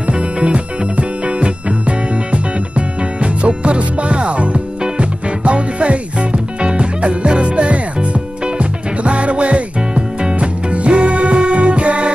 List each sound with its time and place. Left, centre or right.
0.0 s music: right